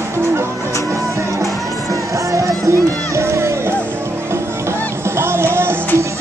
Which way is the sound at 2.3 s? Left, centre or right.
Right.